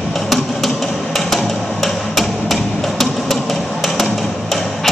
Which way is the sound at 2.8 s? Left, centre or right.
Centre.